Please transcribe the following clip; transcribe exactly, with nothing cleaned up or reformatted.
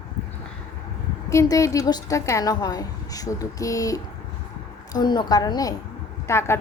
কিন্তু এই ডিভোর্সটা কেন হয়? শুধু কি অন্য কারণে? টাকার?